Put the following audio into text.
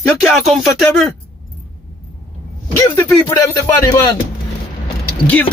You can't comfortable. Give the people them the body, man. Give